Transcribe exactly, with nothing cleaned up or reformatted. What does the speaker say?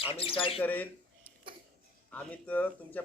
अमित काय करेल? अमित तुमच्या.